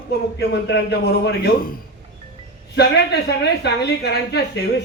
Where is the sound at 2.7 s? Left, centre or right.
Left.